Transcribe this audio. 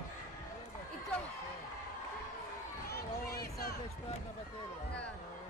I to. Ovo je sad već prazna baterija. Da.